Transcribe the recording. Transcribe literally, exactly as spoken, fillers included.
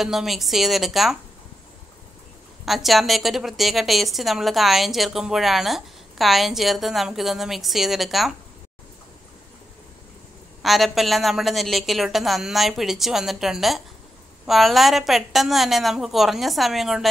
ഒന്ന് മിക്സ് ചെയ്തെടുക്കാം. അച്ചാറിന്റെയൊക്കെ ഒരു പ്രത്യേക ടേസ്റ്റ് നമ്മൾ കായം ചേർക്കുമ്പോഴാണ്. കായം ചേർത്ത് നമുക്കിതൊന്ന് മിക്സ് ചെയ്തെടുക്കാം. അരപ്പെല്ലാം നമ്മുടെ നെല്ലിക്കയിലോട്ട് നന്നായി പിടിച്ചു വന്നിട്ടുണ്ട്. വളരെ പെട്ടെന്ന് തന്നെ നമുക്ക് കുറഞ്ഞ സമയം കൊണ്ട്.